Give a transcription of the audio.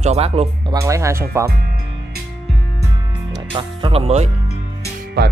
Cho bác luôn, các bác lấy hai sản phẩm. Đấy, rất là mới. Và.